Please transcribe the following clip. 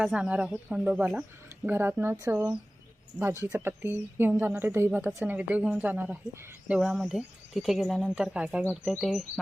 जाणार आहोत खंडोबाला. घरातनंच भाजी चपाती घेऊन जाणार आहे, दही भाताचं नैवेद्य घेऊन जाणार आहे देवळामध्ये. तिथे गेल्यानंतर काय काय घडते ते.